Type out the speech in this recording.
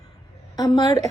আমার।